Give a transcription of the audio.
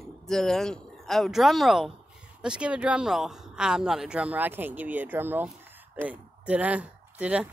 Da-da. Oh, drum roll. Let's give a drum roll. I'm not a drummer. I can't give you a drum roll. But da-da, da-da.